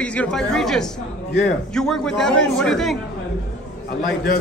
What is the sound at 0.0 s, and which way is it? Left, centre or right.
Speech, centre.